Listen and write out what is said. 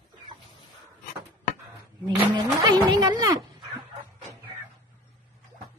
Hiningal na. Ay, hiningal na.